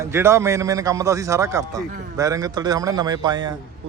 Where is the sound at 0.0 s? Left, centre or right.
Centre.